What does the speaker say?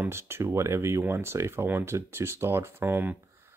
To whatever you want. So if I wanted to start from